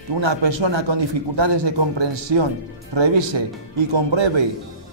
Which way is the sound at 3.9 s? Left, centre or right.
Right.